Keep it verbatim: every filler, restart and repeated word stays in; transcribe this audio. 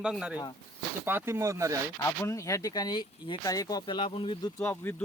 बघणार आहे, त्याची पाती मोजणारे आहे. आपण ह्या ठिकाणी एका एक वापराला आपण विद्युत विद्युत.